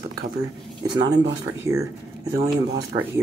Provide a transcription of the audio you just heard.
Slipcover. It's not embossed right here. It's only embossed right here.